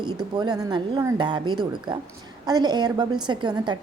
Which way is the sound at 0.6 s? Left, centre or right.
Centre.